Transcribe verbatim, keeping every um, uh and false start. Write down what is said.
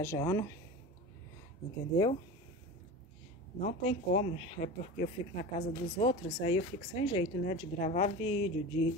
Viajando, entendeu? Não tem como, é porque eu fico na casa dos outros, aí eu fico sem jeito, né? De gravar vídeo, de...